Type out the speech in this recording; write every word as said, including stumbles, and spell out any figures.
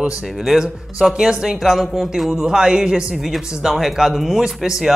Você, beleza? Só que antes de eu entrar no conteúdo raiz desse vídeo, eu preciso dar um recado muito especial.